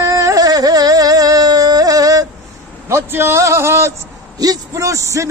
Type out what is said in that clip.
Noćas isprošena.